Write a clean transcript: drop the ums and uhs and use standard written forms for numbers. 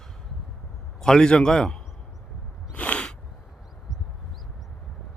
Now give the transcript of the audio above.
관리자인가요?